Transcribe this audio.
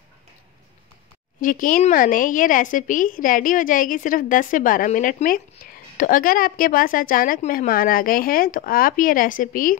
यकीन माने ये रेसिपी रेडी हो जाएगी सिर्फ 10 से 12 मिनट में। तो अगर आपके पास अचानक मेहमान आ गए हैं तो आप ये रेसिपी।